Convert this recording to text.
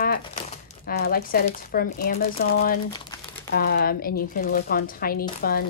Like I said, it's from Amazon, and you can look on TinyFun.